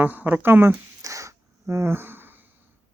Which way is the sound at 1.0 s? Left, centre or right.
Right.